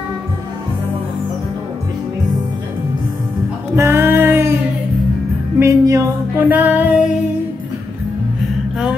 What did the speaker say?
Nay, minyo ko nay.